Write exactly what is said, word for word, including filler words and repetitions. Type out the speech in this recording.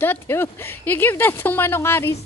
That you, you give that to Manong Aris.